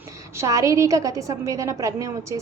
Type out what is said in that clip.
శారీరక గతి సంవేదన ప్రజ్ఞ వచ్చేసి.